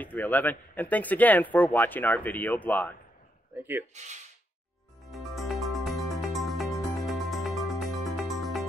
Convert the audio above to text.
311. And thanks again for watching our video blog. Thank you.